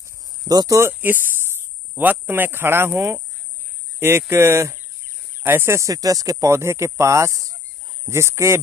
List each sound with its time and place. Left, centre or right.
0.2 s a sound: right
1.0 s a sound: right
2.0 s speech: right
4.3 s speech: right
5.9 s speech: right
6.5 s speech: right
8.1 s speech: right